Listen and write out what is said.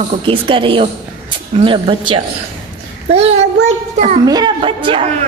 को किस कर रही हो? मेरा बच्चा, मेरा बच्चा।